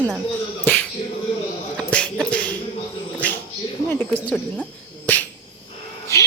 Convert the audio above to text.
എന്നാണ് എന്നിട്ട് കുസ്തി പിടിക്കുന്നു.